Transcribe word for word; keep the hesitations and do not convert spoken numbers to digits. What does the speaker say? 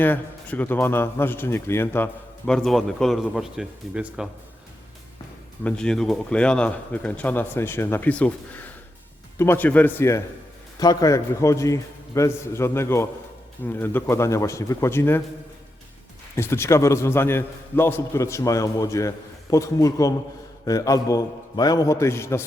Przygotowana na życzenie klienta. Bardzo ładny kolor, zobaczcie, niebieska. Będzie niedługo oklejana, wykańczana w sensie napisów. Tu macie wersję taka, jak wychodzi, bez żadnego mm, dokładania właśnie wykładziny. Jest to ciekawe rozwiązanie dla osób, które trzymają łodzie pod chmurką e, albo mają ochotę jeździć na